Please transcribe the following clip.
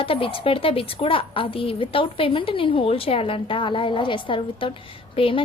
Bits పెడితే bits కూడా అది వితౌట్ పేమెంట్ నేను హోల్డ్ చేయాలంట. అలా ఎలా చేస్తారు వితౌట్ పేమెంట్?